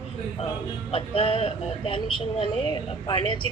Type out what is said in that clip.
आता त्या अनुषंगाने पाण्याची.